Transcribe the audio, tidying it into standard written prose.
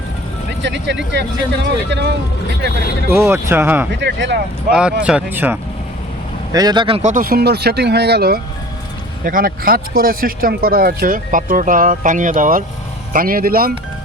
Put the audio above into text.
নিচে নিচে নিচে নিচে নামাও, নিচে নামাও, ভিতরে করে নিচে নামাও। ও আচ্ছা, হ্যাঁ। ভিতরে ঠেলা। আচ্ছা আচ্ছা, এই যে দেখেন কত সুন্দর সেটিং হয়ে গেল। এখানে খাঁজ করে সিস্টেম করা আছে পাত্রটা টাঙিয়ে দেওয়ার। টাঙিয়ে দিলাম।